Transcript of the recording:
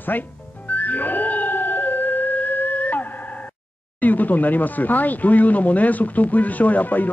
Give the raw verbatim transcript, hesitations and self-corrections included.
さい。ということになります。はい。というのもね、即答クイズショー、やっぱりいろ